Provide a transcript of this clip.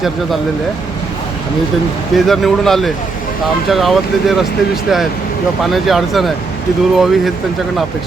चर्चा चाललेली आहे आणि ते जर निवडून आले तर आमच्या गावातले जे रस्ते बिस्ते आहेत किंवा पाण्याची अडचण आहे ती दूर व्हावी, हेच त्यांच्याकडनं अपेक्षा.